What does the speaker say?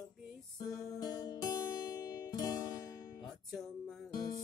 Bisa. Aja males.